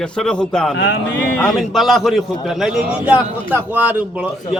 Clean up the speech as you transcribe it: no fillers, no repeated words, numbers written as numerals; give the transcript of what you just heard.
সবে কউক্কা আমিন। আমিন। বালা করি কউক্কা, নাইলে ইলা কথা কওয়ার বড় ইয়া।